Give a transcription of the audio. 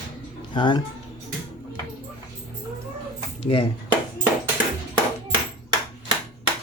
Yan. Yeah.